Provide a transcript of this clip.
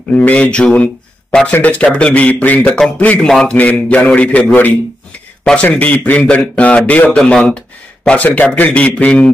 May, June. Percentage capital B print the complete month name, January, February. Percent D print the day of the month. Percent capital D print